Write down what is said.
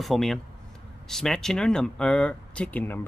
Man. Smashing our ticket number.